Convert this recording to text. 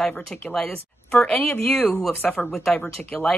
Diverticulitis. For any of you who have suffered with diverticulitis,